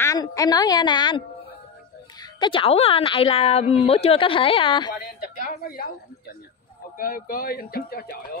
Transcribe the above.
Anh, em nói nghe nè anh. Cái chỗ này là bữa trưa có thể Ok, anh chụp cho trời ơi.